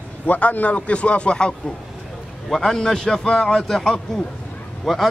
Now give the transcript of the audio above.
Wa anna alqisasa haqqu, wa anna ash-shafa'ata haqqu, wa.